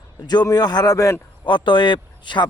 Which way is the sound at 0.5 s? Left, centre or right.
Left.